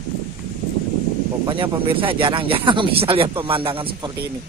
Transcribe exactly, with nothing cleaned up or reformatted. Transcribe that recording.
Pokoknya pemirsa jarang-jarang bisa lihat pemandangan seperti ini.